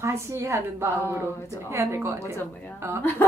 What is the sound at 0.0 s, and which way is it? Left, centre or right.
A woman's voice, right.